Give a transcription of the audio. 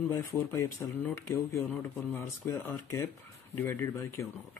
By 4 pi epsilon naught q q naught upon r square r cap divided by q naught.